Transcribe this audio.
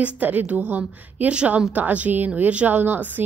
يستقردوهم، يرجعوا مطعجين ويرجعوا ناقصين.